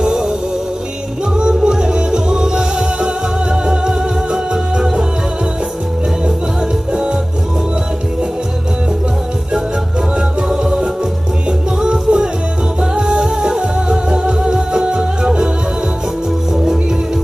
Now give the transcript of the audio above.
Y no puedo más, me falta tu aire, me falta tu amor, y no puedo más seguir.